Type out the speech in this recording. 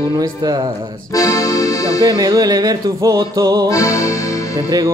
No estás. Y aunque me duele ver tu foto, te entrego.